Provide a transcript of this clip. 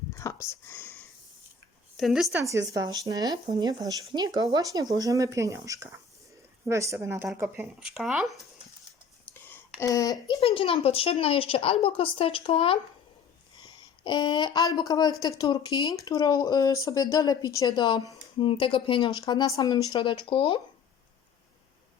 Hops. Ten dystans jest ważny, ponieważ w niego właśnie włożymy pieniążka. Weź sobie, Natalko, pieniążka. I będzie nam potrzebna jeszcze albo kosteczka, albo kawałek tekturki, którą sobie dolepicie do tego pieniążka na samym środeczku.